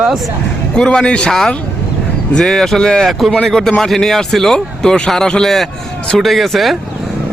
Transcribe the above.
কুরবানির সার যে আসলে কুরবানি করতে মাঠে নিয়ে আসছিল, তো সার আসলে ছুটে গেছে।